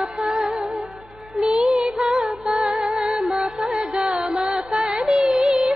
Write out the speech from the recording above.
प नि ध प म प ग म प नि।